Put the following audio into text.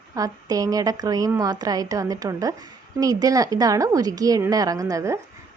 ആ തേങ്ങയുടെ ക്രീം മാത്രമായിട്ട് വന്നിട്ടുണ്ട്. ഇനി ഇതാണ് ഉരുകിയ എണ്ണ ഇറങ്ങുന്നത്.